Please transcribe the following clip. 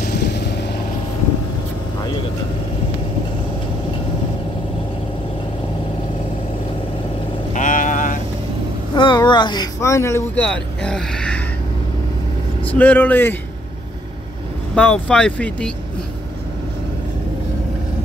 Ahí es que está. All right, finally we got it. It's literally about 5 feet deep.